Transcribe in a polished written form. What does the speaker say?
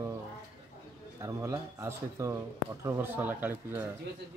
ଆରମ୍ଭ ହେଲା। ଆ ସହିତ 18 ବର୍ଷ ହେଲା କାଳୀ ପୂଜା।